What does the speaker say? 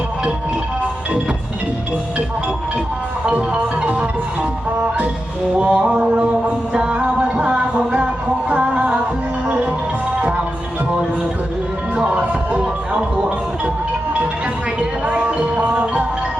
วอนลมจ้าพัดพาความรักของข้าคืนจำทนฝืนนอดสะอื้นเอาตัว ยังไงเนี่ยเฮ้ย